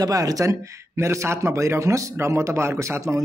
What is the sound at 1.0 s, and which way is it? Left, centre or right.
A man's voice, right.